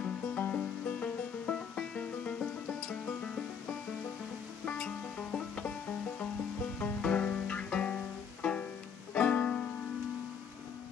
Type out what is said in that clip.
(no speech)